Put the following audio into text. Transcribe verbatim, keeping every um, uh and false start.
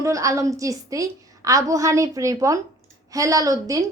Alam Chishti, Abu Hanif Ripon, Helal Uddin.